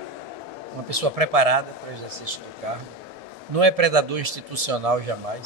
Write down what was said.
Uma pessoa preparada para o exercício do cargo, não é predador institucional jamais.